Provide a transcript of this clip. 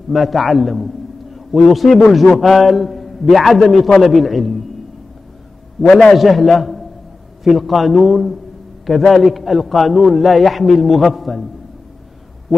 ما تعلموا، ويصيب الجهال بعدم طلب العلم. ولا جهل في القانون، كذلك القانون لا يحمي المغفل.